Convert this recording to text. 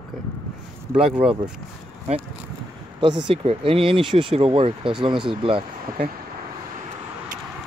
Okay, black rubber, right? That's the secret. Any shoe should work as long as it's black. Okay.